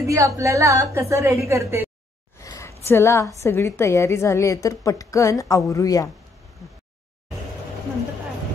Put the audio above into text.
ती आपल्याला कसं रेडी करते. चला, सगळी तयारी झाली तर पटकन आवरूया.